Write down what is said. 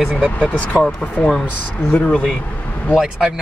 Amazing that this car performs literally like I've